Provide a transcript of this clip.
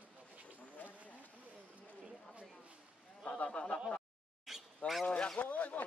តោះតោះតោះតោះ។